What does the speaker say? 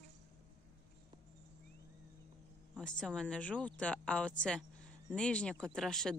Ось це у мене жовта, а оце нижня, котра ще.